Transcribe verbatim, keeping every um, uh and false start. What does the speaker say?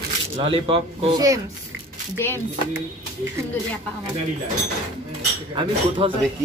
Lollipop Coke. James James সুন্দরী আপা আমার। আমি কোথাও।